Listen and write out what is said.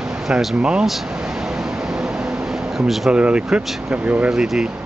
1,000 miles. Comes very well equipped. Got your LED